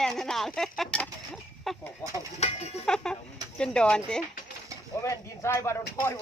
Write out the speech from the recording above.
นขนาดเลย จนดอนติ บ่แม่นดินทรายบ้านดอนพ้อย